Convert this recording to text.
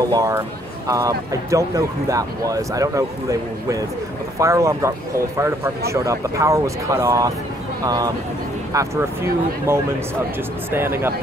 Alarm. I don't know who that was. I don't know who they were with, but the fire alarm got pulled. Fire department showed up. The power was cut off. After a few moments of just standing up